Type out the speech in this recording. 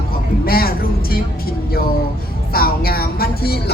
ของคุณแม่รุ่งทิพย์ ภิญโญ สาวงามบ้านธิ